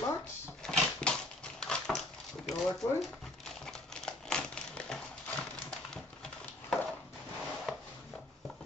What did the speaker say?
Box. Go back, buddy.